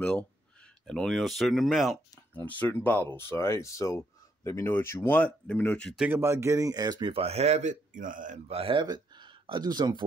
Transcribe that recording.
And only on a certain amount on certain bottles. All right. So let me know what you want. Let me know what you think about getting. Ask me if I have it. And if I have it, I'll do something for